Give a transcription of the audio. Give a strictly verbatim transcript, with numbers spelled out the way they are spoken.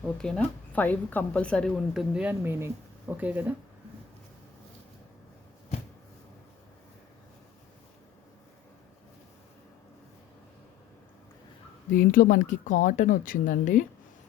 ఓకేనా? Five compulsory ఉంటుంది అని మీనింగ్. ఓకే కదా? దీంట్లో మనకి కాటన్ వచ్చిందండి.